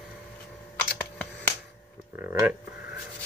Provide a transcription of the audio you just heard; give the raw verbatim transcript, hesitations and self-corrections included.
All right.